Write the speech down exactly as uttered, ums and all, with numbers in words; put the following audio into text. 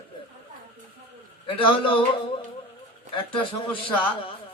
এটা হলো একটা সমস্যা।